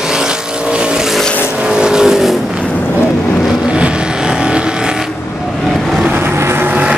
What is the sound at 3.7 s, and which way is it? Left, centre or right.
Vehicle, centre.